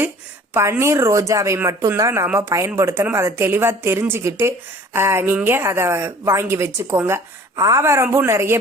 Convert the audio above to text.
பன்னீர் ரோஜாவை மட்டும்தான் நாம பயன்படுத்தணும். அதை தெளிவாக தெரிஞ்சுக்கிட்டு நீங்கள் அதை வாங்கி வச்சுக்கோங்க. ஆவாரம்பூ நிறைய.